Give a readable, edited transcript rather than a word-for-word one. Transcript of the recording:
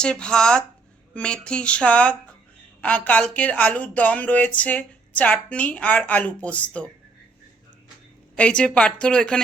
ভাত, মেথি শাক, কালকের আলুর দম রয়েছে, চাটনি আর আলু পোস্ত। এই যে পার্থর এখানে।